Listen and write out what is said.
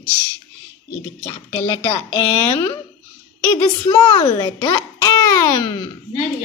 இது capital letter M, இது small letter M.